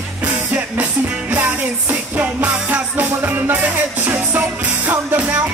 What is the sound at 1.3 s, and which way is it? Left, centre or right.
Music, right.